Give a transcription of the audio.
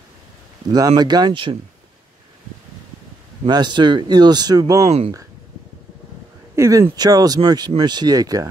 Lama Gangchen, Master Il Subong, even Charles Mercieca.